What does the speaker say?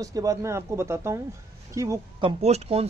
उसके बाद मैं आपको बताता हूँ कि वो कंपोस्ट कौन।